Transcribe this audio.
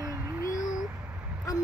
You.